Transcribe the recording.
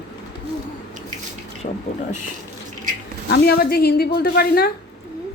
সর্বনাশ, আমি আবার যে হিন্দি বলতে পারি না।